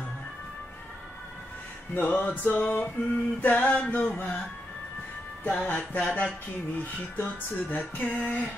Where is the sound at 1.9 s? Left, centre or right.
Left.